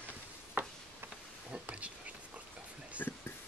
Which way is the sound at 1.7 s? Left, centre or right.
Right.